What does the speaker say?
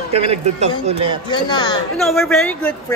Kami nagdugtong ulit. Yun na. We're very good friends.